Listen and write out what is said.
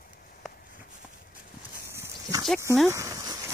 Check na.